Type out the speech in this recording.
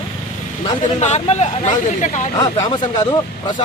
నాకు తెలియదు. నార్మల్ రైతు బిడ్డ కాదు. ఫేమస్ అని కాదు.